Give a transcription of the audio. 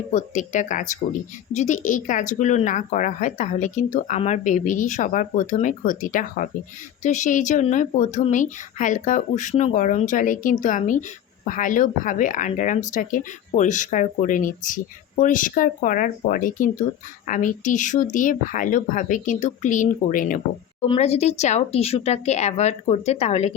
প্রত্যেকটা কাজ করি। যদি এই কাজগুলো না করা হয় তাহলে কিন্তু আমার বেবিরই সবার প্রথমে ক্ষতিটা হবে। তো সেই জন্যই প্রথমেই হালকা উষ্ণ গরম জলে কিন্তু আমি ভালোভাবে আন্ডারআর্মসটাকে পরিষ্কার করে নিচ্ছি। পরিষ্কার করার পরে কিন্তু আমি টিস্যু দিয়ে ভালোভাবে কিন্তু ক্লিন করে নেব। তোমরা যদি চাও টিস্যুটাকে অ্যাভয়েড করতে তাহলে।